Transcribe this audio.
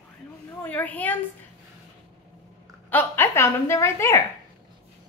I don't know, your hands. Oh, I found them. They're right there.